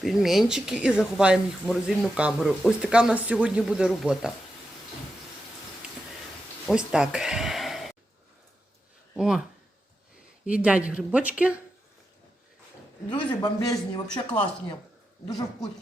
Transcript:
Пельменчики і заховаємо їх в морозильну камеру. Ось така у нас сьогодні буде робота. Ось так. О, їдять грибочки. Друзі, бомбезні, взагалі класні. Дуже вкусні.